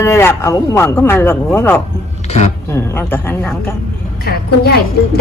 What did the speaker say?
เลยแบบเอาหม่วงก็มาหลงหัวเราะ ครับ มันก็หันหลังกัน ค่ะ คุณยาย